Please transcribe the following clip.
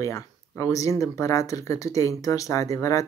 Auzind împăratul că tu te-ai întors la adevărat.